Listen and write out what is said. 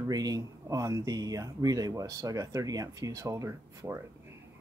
Rating on the relay was, so I got a 30 amp fuse holder for it.